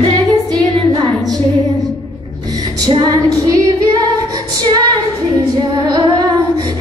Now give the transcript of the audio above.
Begging, stealing, lying, cheating, trying to keep you, trying to please you.